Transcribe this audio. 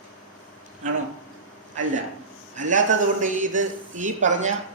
ആണോ? അല്ല. അല്ലാത്തത് കൊണ്ട് ഇത് ഈ പറഞ്ഞ.